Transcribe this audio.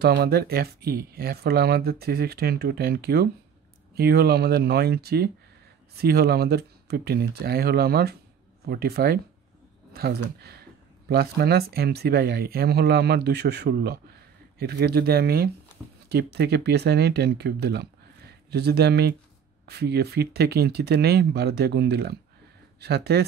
তো আমাদের F E, F হলো আমাদের 360 into 10 cube, ই হলো আমাদের 9 ইঞ্চি, সি হলো আমাদের 15 ইঞ্চি, আই হলো আমার 45,000, plus minus MC by I. M হলো আমার 216। এটাকে যদি আমি কিউব থেকে পিএসআই নিই, 10 কিউব দিলাম। এটা যদি আমি ফিট থেকে ইঞ্চিতে নেই, 12 দিয়ে গুণ দিলাম, সাথে।